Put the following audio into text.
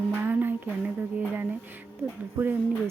ঘুমায় না কেন তো কে জানে। তো দুপুরে এমনি।